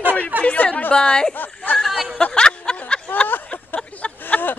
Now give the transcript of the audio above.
She said bye. Bye.